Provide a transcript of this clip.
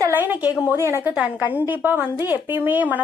லைனை கேட்கும்போது எனக்கு கண்டிப்பாக வந்து எப்பயுமே.